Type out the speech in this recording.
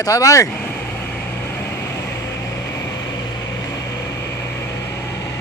ถอยไป